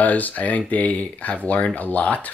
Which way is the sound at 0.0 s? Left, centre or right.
Left.